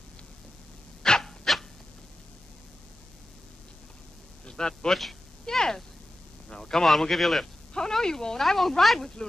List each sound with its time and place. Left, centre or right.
1.2 s dog: centre
4.5 s a man's voice: centre
7.7 s speech: centre